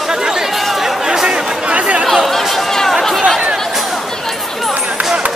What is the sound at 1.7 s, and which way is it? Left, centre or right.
Chatter, right.